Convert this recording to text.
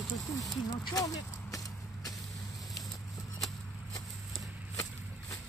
Tutti nocciole.